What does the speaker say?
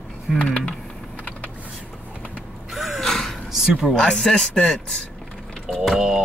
Superwoman. Assistant. Oh.